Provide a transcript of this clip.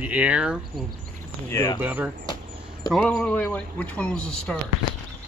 The air will go better. Oh, wait, wait, wait, wait. Which one was the stars?